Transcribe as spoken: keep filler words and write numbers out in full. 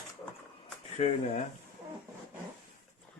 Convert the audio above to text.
Şöyle.